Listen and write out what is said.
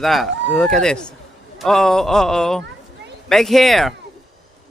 That. Look at this. Uh oh, uh oh. Back here.